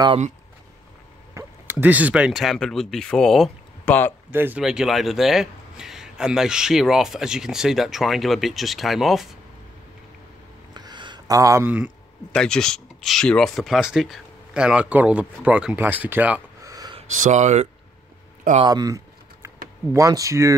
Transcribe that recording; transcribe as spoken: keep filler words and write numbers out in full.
Um, this has been tampered with before, but there's the regulator there, and they shear off. As you can see, that triangular bit just came off. Um, they just shear off the plastic, and I got all the broken plastic out. So, um, once you